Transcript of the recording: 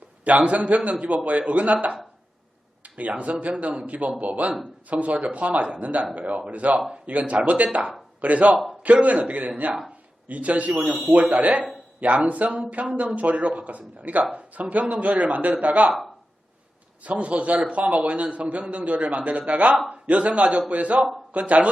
양성평등기본법에 어긋났다. 양성평등기본법은 성소수자를 포함하지 않는다는 거예요. 그래서 이건 잘못됐다. 그래서 결국에는 어떻게 되느냐? 2015년 9월 달에 양성평등조례로 바꿨습니다. 그러니까 성평등조례를 만들었다가 성소수자를 포함하고 있는 성평등조례를 만들었다가 여성가족부에서 그건 잘못.